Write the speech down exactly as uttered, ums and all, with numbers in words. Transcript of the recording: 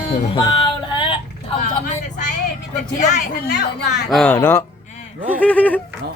บ่าวแล้วเท่าทำนี้ ใช้มีแต่ที่ไอ้นั่นแล้ว เออเนาะ เนาะ.